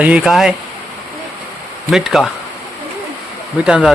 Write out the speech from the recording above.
ही काय मीठ का? मिठांचा.